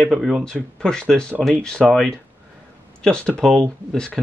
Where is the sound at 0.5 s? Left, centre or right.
Centre.